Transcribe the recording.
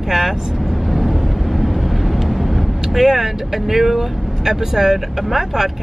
Podcast and a new episode of my podcast.